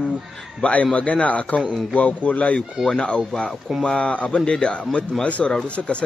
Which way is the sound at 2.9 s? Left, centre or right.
Centre.